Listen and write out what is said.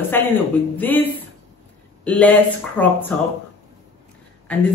Styling it with this lace crop top and this.